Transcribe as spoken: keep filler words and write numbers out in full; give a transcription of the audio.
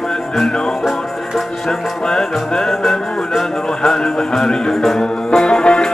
الأمور سمغالغ ذا مبولا نروح على البحر يدور.